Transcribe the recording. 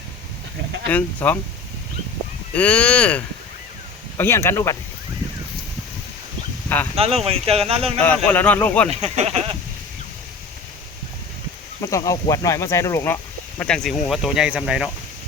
หนึ่ง สอง เออ เอาเฮี้ยงกันดูบัดนี้ นอนลงไปเจอกันนอนลง เออ คนละนอนลงคน มันต้องเอาขวดหน่อยมาใส่เนาะลูกเนาะ มันจังสิฮู้ว่าตัวใหญ่ส่ำใดเนาะ